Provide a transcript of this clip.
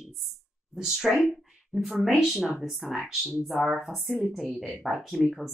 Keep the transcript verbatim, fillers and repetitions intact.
The strength and formation of these connections are facilitated by chemicals.